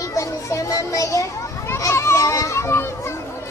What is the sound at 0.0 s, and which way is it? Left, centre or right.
Children playing, left.